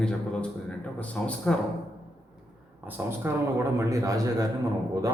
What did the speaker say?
చెప్పదలుచుకుంది ఏంటంటే ఒక సంస్కారం. ఆ సంస్కారంలో కూడా మళ్ళీ రాజా గారిని మనం.